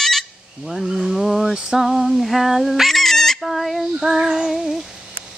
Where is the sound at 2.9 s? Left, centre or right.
Centre.